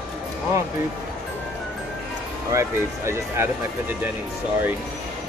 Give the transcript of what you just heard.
Hold on, peeps. All right, peeps. I just added my food to Denny's. Sorry.